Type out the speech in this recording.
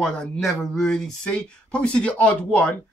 I never really see. Probably see the odd one.